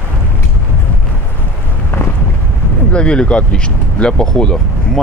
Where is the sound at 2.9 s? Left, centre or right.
Left.